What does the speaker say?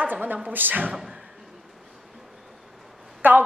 怎么能不上？高。